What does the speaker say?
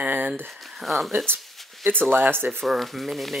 And it's lasted for many, many.